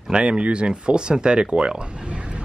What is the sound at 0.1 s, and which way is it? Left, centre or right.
Speech, right.